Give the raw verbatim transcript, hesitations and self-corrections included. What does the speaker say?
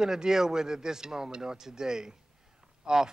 Going to deal with at this moment or today are